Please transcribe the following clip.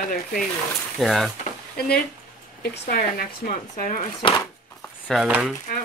Their favorite. Yeah. And they expire next month, so I don't assume. 7. I don't.